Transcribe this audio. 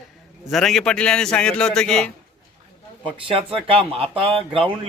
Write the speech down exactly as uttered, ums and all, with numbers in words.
जरांगे पाटील यांनी सांगितलं होतं की पक्षाचं काम आता ग्राउंड.